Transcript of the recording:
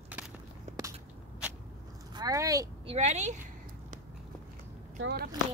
All right, you ready? Throw it up in the